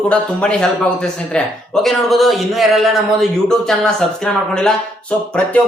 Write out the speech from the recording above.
ಕೂಡ ತುಂಬಾನೇ ಹೆಲ್ಪ್ ಆಗುತ್ತೆ ಸ್ನೇಹಿತರೆ. ಓಕೆ, ನೋಡ್ಬೋದು, ಇನ್ನೂ ಯಾರೆಲ್ಲ ನಮ್ಮ ಒಂದು YouTube channel subscribe ಮಾಡ್ಕೊಂಡಿಲ್ಲ, ಸೊ ಪ್ರತಿಯೊಬ್ಬ.